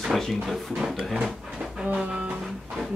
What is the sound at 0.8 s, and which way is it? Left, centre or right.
Speech, centre.